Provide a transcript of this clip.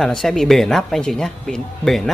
Là nó sẽ bị bể nắp anh chị nhé, bị bể nắp.